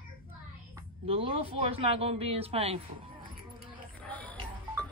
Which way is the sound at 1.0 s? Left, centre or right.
Centre.